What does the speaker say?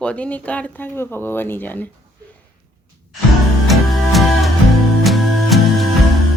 কদিনই কার থাকবে ভগবানই জানে।